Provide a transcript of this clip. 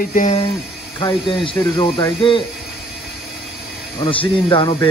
回転してる状態で、シリンダーのベ